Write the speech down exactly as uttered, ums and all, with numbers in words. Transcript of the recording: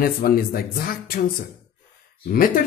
One is the exact answer. Method.